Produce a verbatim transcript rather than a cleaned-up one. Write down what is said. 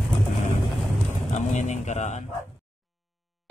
Amo ini karaan.